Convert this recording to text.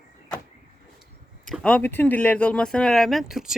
Ama bütün dillerde olmasına rağmen Türkçe.